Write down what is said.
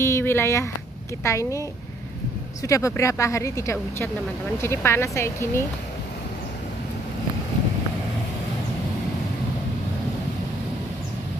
Di wilayah kita ini sudah beberapa hari tidak hujan teman-teman. Jadi panas kayak gini.